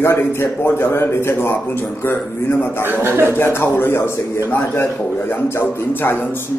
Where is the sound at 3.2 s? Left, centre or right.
Left.